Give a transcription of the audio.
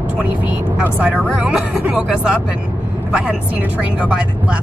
20 feet outside our room and woke us up, and if I hadn't seen a train go by the last